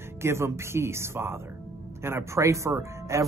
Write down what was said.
Give them peace, Father. And I pray for